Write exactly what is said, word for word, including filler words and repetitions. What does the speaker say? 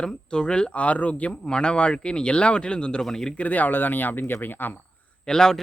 தொழில், ஆரோக்கியம், மன வாழ்க்கைன்னு எல்லாவற்றிலும் தொந்தரவு பண்ணும். இருக்கிறதே அவ்வளோதானே அப்படின்னு கேட்பீங்க. ஆமாம், எல்லாவற்றிலும்.